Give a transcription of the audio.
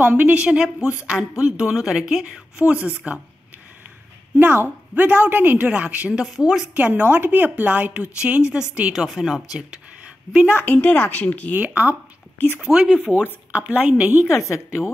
Combination है push and pull दोनों तरह के फोर्सेस का। Now, without an interaction, the force cannot be applied to change the state of an object. बिना interaction किए आप कोई भी फोर्स अप्लाई नहीं कर सकते हो।